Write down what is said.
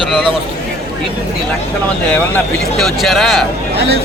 రథం వస్తుంది. ఇన్ని లక్షల మంది ఎవరన్నా పిలిస్తే వచ్చారా?